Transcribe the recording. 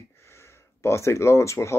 But I think Lawrence will